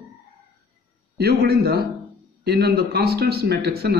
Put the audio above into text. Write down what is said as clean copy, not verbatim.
ಇವುಗಳಿಂದ ಇನ್ನೊಂದು ಕಾನ್ಸ್ಟೆಂಟ್ಸ್ ಮ್ಯಾಟ್ರಿಕ್ಸನ್ನು.